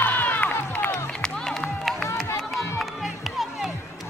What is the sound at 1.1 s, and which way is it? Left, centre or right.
Music, centre.